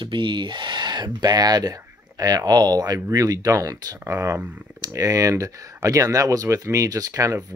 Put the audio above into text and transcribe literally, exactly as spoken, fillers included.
To be bad at all. I really don't. Um, and again, that was with me just kind of